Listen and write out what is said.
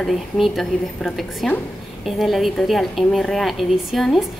Mitos y Desprotección. Es de la editorial MRA Ediciones.